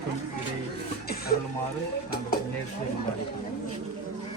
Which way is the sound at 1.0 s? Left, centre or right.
Left.